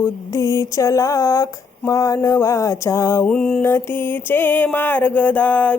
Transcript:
बुद्धी चलाख, मानवाच्या उन्नतीचे मार्ग.